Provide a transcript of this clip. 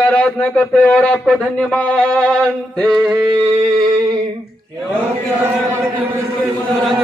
आराधना करते और आपको धन्य मानते हैं।